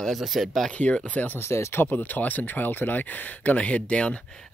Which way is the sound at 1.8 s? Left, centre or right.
Left.